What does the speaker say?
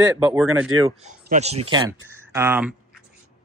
But we're gonna do as much as we can.